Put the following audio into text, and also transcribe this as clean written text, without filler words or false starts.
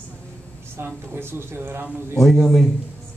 Santo Jesús, te adoramos, Dios. Óigame.